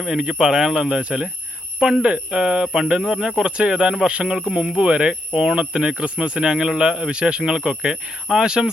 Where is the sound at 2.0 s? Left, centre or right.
Right.